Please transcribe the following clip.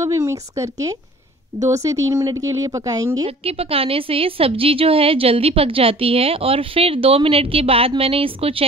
भी मिक्स करके 2 से 3 मिनट के लिए पकाएंगे। ढक के पकाने से सब्जी जो है जल्दी पक जाती है। और फिर 2 मिनट के बाद मैंने इसको चेक